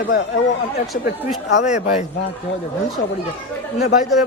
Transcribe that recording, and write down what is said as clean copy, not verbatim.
ભાઈ, એવો unexpected twist આવે ભાઈ, વાત જવા દે, જલસો પડી જાય. અને ભાઈ, તમે.